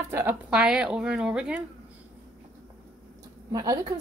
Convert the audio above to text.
Have to apply it over and over again. My other